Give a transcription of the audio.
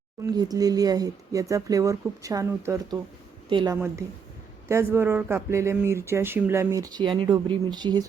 घेतलेली आहेत. याचा फ्लेवर खूप छान उतरतो तेलामध्ये. त्याचबरोबर कापलेल्या मिरच्या, शिमला मिरची आणि ढोबरी मिरची हे.